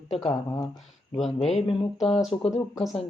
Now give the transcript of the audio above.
कामः द्वन्द्वैर्विमुक्ता सुखदुःख.